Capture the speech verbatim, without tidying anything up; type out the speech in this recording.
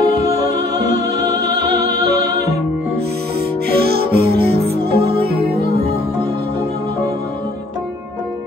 How beautiful you are.